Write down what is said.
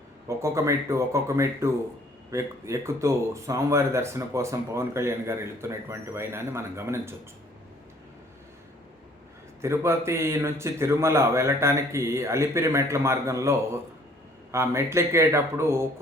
ఒక్కొక్క మెట్టు ఒక్కొక్క మెట్టు ఎక్కుతూ స్వామివారి దర్శనం కోసం పవన్ కళ్యాణ్ గారు వెళుతున్నటువంటి వైనాన్ని మనం గమనించవచ్చు. తిరుపతి నుంచి తిరుమల వెళ్ళటానికి అలిపిరి మెట్ల మార్గంలో ఆ మెట్లు ఎక్కేటప్పుడు.